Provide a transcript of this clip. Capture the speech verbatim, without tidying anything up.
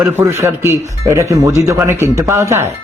পুরস্কার কি এটা কি মুদি দোকানে কিনতে পাওয়া যায়?